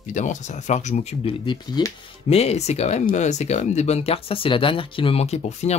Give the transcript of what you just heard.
Évidemment, ça va falloir que je m'occupe de les déplier. Mais c'est quand même des bonnes cartes. Ça, c'est la dernière qui me manquait pour finir.